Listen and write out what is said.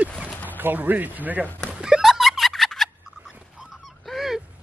Called reach, nigga.